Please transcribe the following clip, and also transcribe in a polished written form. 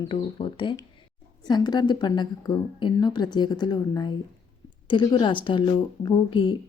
పోతే సంక్రాంతి పండగకు ఎన్నో ప్రత్యేకతలు ఉన్నాయి. తెలుగు రాష్ట్రాల్లో భోగి.